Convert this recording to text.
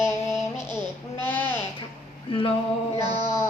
ไม้เอกแม่ ลอ ลอ